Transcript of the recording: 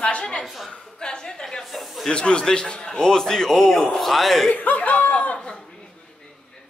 Hier ist gutes Licht. Oh, Stevie. Oh, frei. Ja.